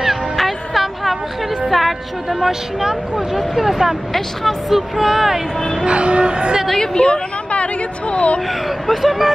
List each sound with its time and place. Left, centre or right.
0.0 s music: centre
1.7 s a sound: centre
2.4 s speech: centre
5.9 s speech: right
6.7 s a sound: centre; by 8.4 s left
8.8 s speech: centre